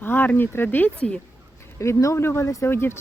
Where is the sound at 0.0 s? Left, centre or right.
Left.